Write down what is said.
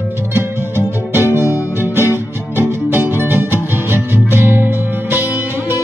(no speech)